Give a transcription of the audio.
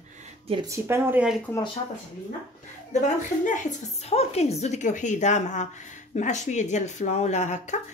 ديال petit pain، نوريها لكم راه شاطت علينا. دابا غنخليها حيت في السحور كيهزوا ديك الوحيدة مع شوية ديال ال flan ولا هكا.